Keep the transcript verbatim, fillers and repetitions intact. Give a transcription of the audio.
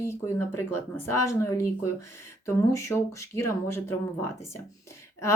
Наприклад, масажною олійкою, тому що шкіра може травмуватися.